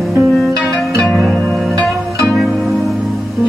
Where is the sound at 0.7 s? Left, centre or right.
Centre.